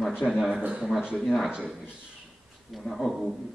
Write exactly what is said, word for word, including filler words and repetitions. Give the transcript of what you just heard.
Tłumaczenia, jaka tłumaczy inaczej niż na ogół.